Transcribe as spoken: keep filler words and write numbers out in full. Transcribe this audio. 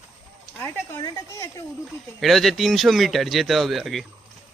আর একটা কর্ণাটকে, একটা উডুপিতে। এটা হচ্ছে তিনশো মিটার যেতে হবে আগে।